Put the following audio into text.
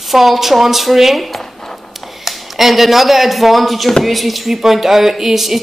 File transferring. And another advantage of USB 3.0 is it